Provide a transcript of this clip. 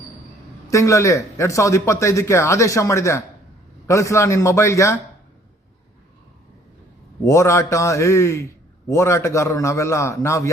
ತಿಂಗಳಲ್ಲಿ 2025ಕ್ಕೆ ಆದೇಶ ಮಾಡಿದೆ. ಕಳಿಸ್ಲಾ ನಿನ್ನ ಮೊಬೈಲ್ಗೆ? ಹೋರಾಟ, ಏಯ್, ಹೋರಾಟಗಾರರು ನಾವೆಲ್ಲ. ನಾವು.